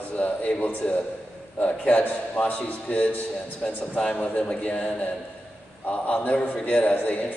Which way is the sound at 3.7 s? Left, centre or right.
Centre.